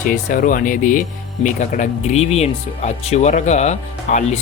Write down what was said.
చేశారు అనేది మీకు అక్కడ గ్రీవియన్స్ ఆ చివరగా ఆ లిస్ట్.